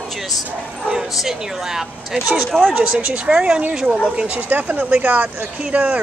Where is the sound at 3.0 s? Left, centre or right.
Right.